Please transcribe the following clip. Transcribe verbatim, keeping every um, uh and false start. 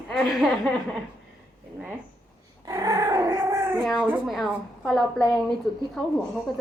เห็นไหม ไม่เอาลูกไม่เอา พอเราแปลงในจุดที่เขาห่วงเขาก็จะ